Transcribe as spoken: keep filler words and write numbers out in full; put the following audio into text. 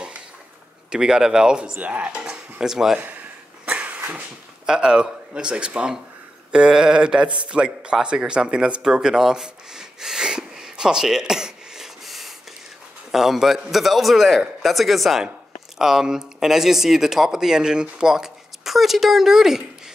Do we got a valve? What is that? That's what? Uh-oh. Looks like spum. Uh, that's like plastic or something that's broken off. Oh shit. Um, but the valves are there. That's a good sign. Um, and as you see, the top of the engine block is pretty darn dirty.